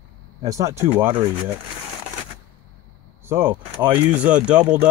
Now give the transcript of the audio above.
And it's not too watery yet. So I'll use a doubled